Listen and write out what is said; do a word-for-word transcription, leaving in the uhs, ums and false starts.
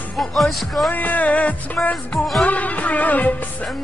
Bu aşka yetmez bu ömrüm. Sen.